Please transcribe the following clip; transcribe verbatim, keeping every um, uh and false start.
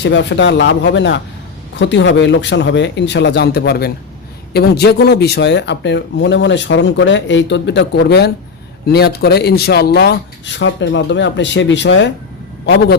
সে ব্যবসাটা লাভ হবে না ক্ষতি হবে, লোকসান হবে, ইনশাল্লাহ জানতে পারবেন। এবং যে কোনো বিষয়ে আপনি মনে মনে স্মরণ করে এই তদবিরটা করবেন, নিয়াত করে ইনশাআল্লাহ স্বপ্নের মাধ্যমে আপনি সে বিষয়ে অবগত।